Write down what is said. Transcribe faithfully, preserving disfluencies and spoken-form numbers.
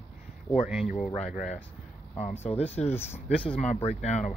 or annual ryegrass. Um, so this is this is my breakdown of